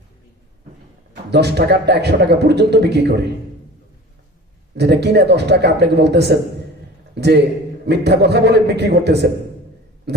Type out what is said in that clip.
10 টাকারটা 100 টাকা পর্যন্ত বিক্রি করে। যেটা কিনা 10 টাকা, আপনাকে বলতেছেন যে মিথ্যা কথা বলে বিক্রি করতেছেন।